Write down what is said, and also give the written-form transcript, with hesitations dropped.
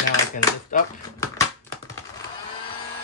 Now I can lift up.